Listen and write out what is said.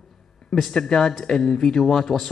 باسترداد الفيديوهات والصور.